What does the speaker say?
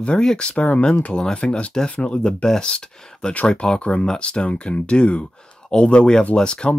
Very experimental, and I think that's definitely the best that Trey Parker and Matt Stone can do. Although we have less